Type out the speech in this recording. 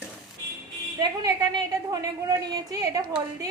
দেখুন এখানে এটা ধনে গুঁড়ো নিয়েছি, এটা হলদি।